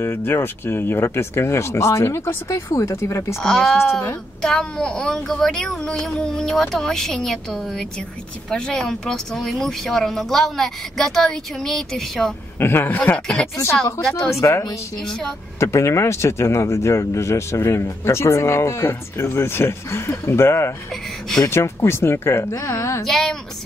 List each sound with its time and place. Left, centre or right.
0.0 s speech: left
2.7 s speech: left
3.4 s speech: centre
12.5 s speech: left
14.4 s speech: left
15.0 s speech: centre
15.6 s speech: left
22.6 s a woman's voice: left
23.0 s speech: centre